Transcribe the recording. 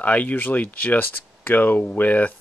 I usually just go with